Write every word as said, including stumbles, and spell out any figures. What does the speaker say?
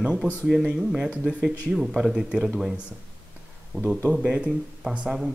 Não possuía nenhum método efetivo para deter a doença. O doutor Batten passava um.